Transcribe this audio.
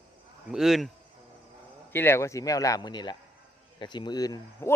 มื้ออื่น ที่แรกว่าสิแมวล่ามื้อนี้ล่ะก็สิมื้ออื่นโอ้